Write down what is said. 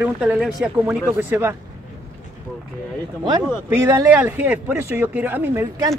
Pregúntale si comunicó que se va. Porque ahí estamos. Bueno, pídanle al jefe, por eso yo quiero, a mí me encanta.